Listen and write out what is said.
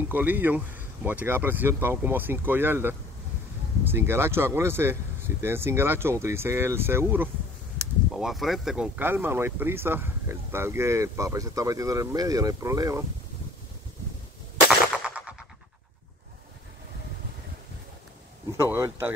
Legion. Voy a checar la precisión, estamos como a 5 yardas. Single action, acuérdense, si tienen single action, utilicen el seguro. Vamos al frente con calma, no hay prisa. El target, el papel se está metiendo en el medio, no hay problema. No veo el target.